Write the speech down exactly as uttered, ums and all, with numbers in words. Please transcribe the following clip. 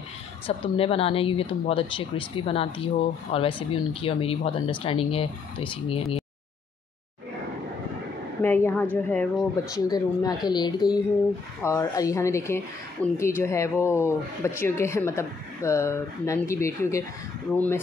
सब तुमने बनाने हैं क्योंकि तुम बहुत अच्छे क्रिस्पी बनाती हो और वैसे भी उनकी और मेरी बहुत अंडरस्टैंडिंग है, तो इसीलिए। मैं यहाँ जो है वो बच्चियों के रूम में आके लेट गई हूँ और अरिहा ने देखें उनकी जो है वो बच्चियों के मतलब नंद की बेटियों के रूम में।